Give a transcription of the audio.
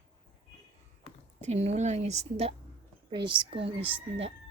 Tinulang isda, preskong isda.